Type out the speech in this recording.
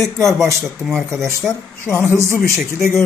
Tekrar başlattım arkadaşlar. Şu an hızlı bir şekilde.